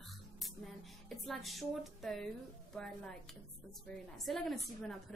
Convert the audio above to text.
Man, it's like short though, but like it's very nice. You're not gonna see it when I put